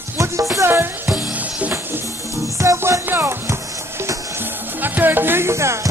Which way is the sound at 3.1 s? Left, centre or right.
Right.